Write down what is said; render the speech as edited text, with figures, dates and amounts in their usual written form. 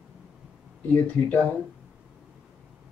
ये थीटा है।